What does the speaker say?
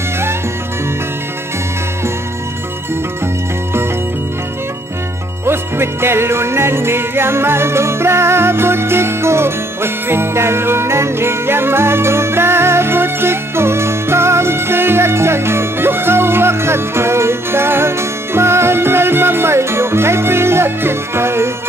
Hospital unani llamado Bravo Chico, Hospital unani llamado Bravo Chico, qamsi yachanki ñuqa waqasqayta, manay mamayuq kaypi llakisqayta.